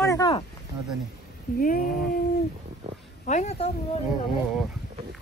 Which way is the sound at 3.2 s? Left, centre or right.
Left.